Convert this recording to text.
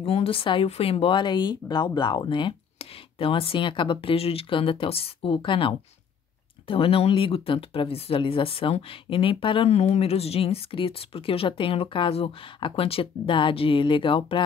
Segundos, saiu, foi embora e blau blau, né? Então, assim, acaba prejudicando até o canal. Então, eu não ligo tanto para visualização e nem para números de inscritos, porque eu já tenho, no caso, a quantidade legal para